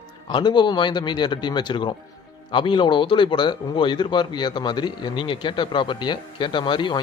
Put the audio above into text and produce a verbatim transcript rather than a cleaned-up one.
அனுபவம் வாய்ந்த mediator team வச்சிருக்கிறோம். அவங்களோட ஒத்துழைப்போட உங்கள் எதிர்பார்ப்புக்கு ஏற்ற மாதிரி நீங்கள் கேட்ட ப்ராப்பர்ட்டியை கேட்ட மாதிரி வாங்கி.